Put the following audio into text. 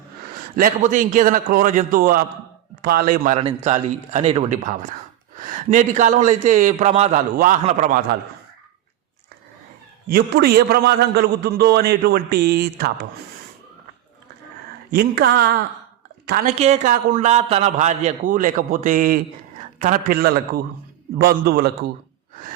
లేకపోతే ఇంకేదైనా క్రూర జంతువు పాలై మరణించాలి అనేటువంటి భావన. నేటి కాలంలో అయితే ప్రమాదాలు, వాహన ప్రమాదాలు, ఎప్పుడు ఏ ప్రమాదం కలుగుతుందో అనేటువంటి తాపం. ఇంకా తనకే కాకుండా తన భార్యకు, లేకపోతే తన పిల్లలకు, బంధువులకు.